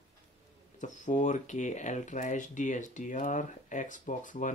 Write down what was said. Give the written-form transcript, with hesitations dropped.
It's a 4K Ultra HD HDR Xbox One.